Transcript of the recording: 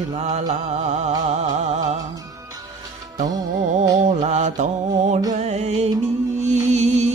啦啦，哆啦哆瑞咪。